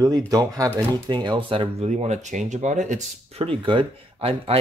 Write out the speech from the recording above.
Really don't have anything else that I really want to change about it. It's pretty good. I